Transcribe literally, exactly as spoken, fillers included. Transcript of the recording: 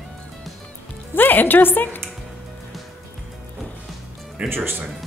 Isn't that interesting? Interesting.